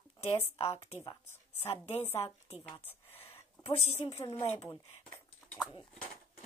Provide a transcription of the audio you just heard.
Dezactivat. S-a dezactivat. Pur și simplu nu mai e bun.